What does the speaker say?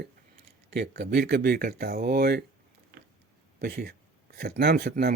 કે કબીર કબીર કરતા હોય, પછી સતનામ સતનામ.